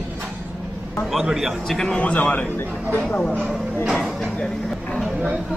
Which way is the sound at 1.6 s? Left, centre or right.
Centre.